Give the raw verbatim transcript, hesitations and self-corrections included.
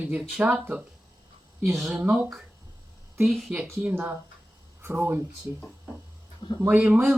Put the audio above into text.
Дівчаток і жінок, тих, які на фронті. Мої милі.